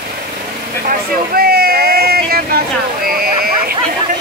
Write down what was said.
Passeu bé, que passeu bé.